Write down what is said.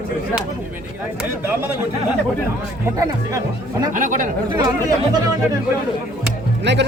దామన కొట్టిండా?